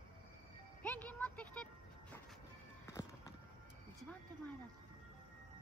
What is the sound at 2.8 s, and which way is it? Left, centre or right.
Music, centre.